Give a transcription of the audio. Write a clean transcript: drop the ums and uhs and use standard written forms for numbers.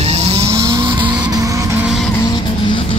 (no speech)